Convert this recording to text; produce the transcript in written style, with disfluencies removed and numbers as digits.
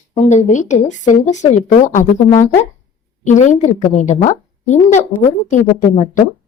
உங்கள் வீட்டில் செல்வ செழிப்பு அதிகமாக இணைந்திருக்க வேண்டுமா? இந்த ஒரு தீபத்தை மட்டும்.